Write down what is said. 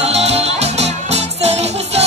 Seribu.